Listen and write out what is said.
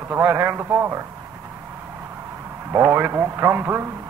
At the right hand of the Father. Boy, it won't come through.